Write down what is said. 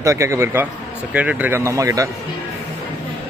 கேட்க போயிருக்கான். ஸோ கேட்டுட்டு இருக்கேன் அந்த அம்மா கிட்ட.